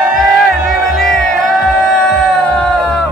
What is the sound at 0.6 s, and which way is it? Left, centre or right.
Music, centre.